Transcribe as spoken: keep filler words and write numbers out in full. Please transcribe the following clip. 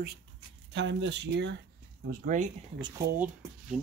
Time this year. It was great. It was cold. Didn't